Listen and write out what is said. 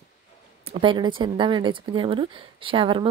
അപ്പോൾ എന്നോട് ചോദിച്ചാൽ എന്താ വേണ്ടത് ചോദിച്ചപ്പോൾ ഞാൻ പറഞ്ഞു ഷവർമ്മ.